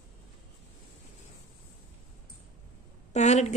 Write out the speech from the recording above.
Parrot.